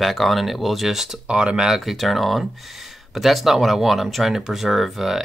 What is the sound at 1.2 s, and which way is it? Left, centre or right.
Speech, right.